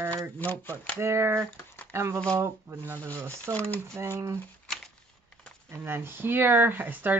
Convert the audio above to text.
Notebook there, envelope with another little sewing thing. And then here, I started.